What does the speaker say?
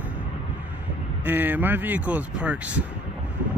And my vehicle is parked.